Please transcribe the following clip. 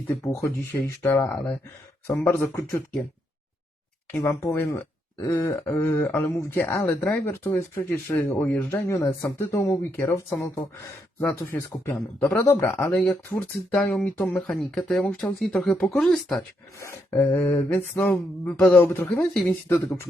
Typu chodzi się i strzela, ale są bardzo króciutkie. I wam powiem, ale mówicie, ale Driver to jest przecież o jeżdżeniu, nawet sam tytuł mówi, kierowca, no to na to się skupiamy. Dobra, dobra, ale jak twórcy dają mi tą mechanikę, to ja bym chciał z niej trochę pokorzystać. Więc no, wypadałoby trochę więcej misji do tego.